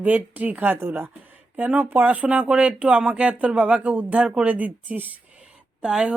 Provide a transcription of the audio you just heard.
বেট্রি খা তোরা। কেন পড়াশোনা করে একটু আমাকে আর তোর বাবাকে উদ্ধার করে দিচ্ছিস, তাই।